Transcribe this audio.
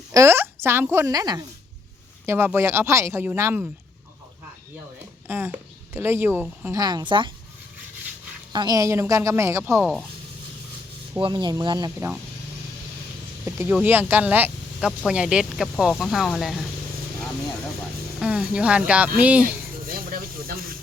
เออ สามคนนั่นน่ะ แต่ว่าบ่อยากเอาไผเขาอยู่นำ เอาเขาท่าเที่ยวเลย ก็เลยอยู่ห่างๆ ซะ อ่างแออยู่นำกันกับแม่กับพ่อ ผัวแม่ใหญ่เหมือนน่ะพี่น้อง เพิ่นก็อยู่เฮียงกันแหละ กับพ่อใหญ่เด็ดกับพ่อของเฮาหั้นแหละค่ะ หาเมียแล้วบัด อยู่หั้นก็มี ยังบ่ได้ไปอยู่นำ